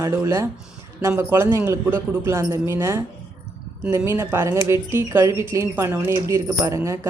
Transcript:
நடுவில். நம்ம குழந்தைங்களுக்கு கூட கொடுக்கலாம் அந்த மீனை. இந்த மீனை பாருங்கள், வெட்டி கழுவி க்ளீன் பண்ண உடனே எப்படி இருக்குது பாருங்கள்.